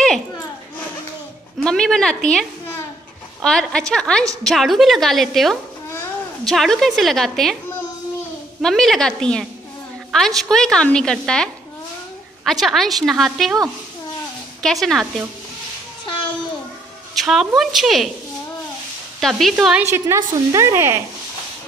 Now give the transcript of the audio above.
Mummy बनाती हैं। और अच्छा अंश, झाड़ू भी लगा लेते हो? झाड़ू कैसे लगाते हैं? मम्मी लगाती हैं। अंश कोई काम नहीं करता है। अच्छा अंश, नहाते हो? कैसे नहाते हो? साबुन से। तभी तो अंश इतना सुंदर है।